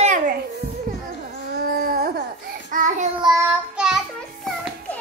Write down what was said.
Whatever. I love cat.